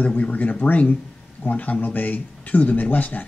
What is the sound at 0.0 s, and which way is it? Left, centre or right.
Speech, left.